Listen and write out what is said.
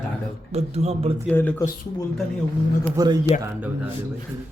બધું સાંભળતી હોય એટલે કશું બોલતા નહીં, એવું ગભરાઈ ગયા. તાંડવ ચાલે ભાઈ.